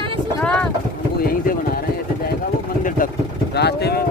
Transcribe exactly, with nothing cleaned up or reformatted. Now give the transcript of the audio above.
हाँ। वो यहीं से बना रहे हैं, ऐसे जाएगा वो मंदिर तक। रास्ते में।